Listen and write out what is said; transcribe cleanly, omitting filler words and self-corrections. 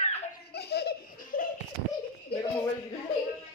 मेरा मोबाइल गिरा।